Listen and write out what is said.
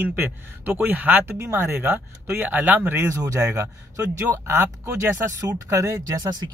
पे, तो कोई हाथ भी मारेगा तो ये अलार्म रेज हो जाएगा। तो जो आपको जैसा सूट करे, जैसा।